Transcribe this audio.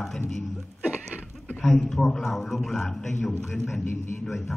แผ่นดิน ให้พวกเราลูกหลานได้อยู่พื้นแผ่นดินนี้โดยธรรม